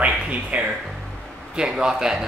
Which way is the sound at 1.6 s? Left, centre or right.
Centre.